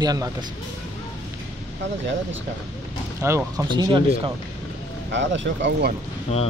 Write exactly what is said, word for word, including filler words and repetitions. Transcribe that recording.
ريال ناقص. هذا زيادة discount. أيوه، خمسين ريال discount. هذا شوف أول. हाँ.